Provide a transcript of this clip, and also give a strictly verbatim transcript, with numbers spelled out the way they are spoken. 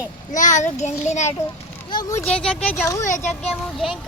લે, આ ગેંગ લઈને આવ્યો. જો હું જે જગ્યાએ જઉં એ જગ્યાએ હું ગેંગ.